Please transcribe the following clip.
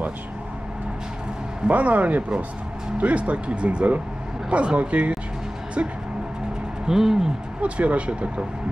Banalnie prosto. Tu jest taki dzyndzel, paznokieć, cyk. Otwiera się taka.